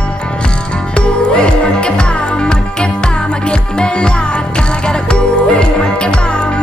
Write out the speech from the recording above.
Ooh, ma che ba, ma che ba, ma che bella, gotta ooh, ma che ba.